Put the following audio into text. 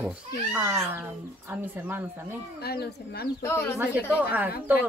Sí. A mis hermanos también. A los hermanos, porque más que todo, a todos.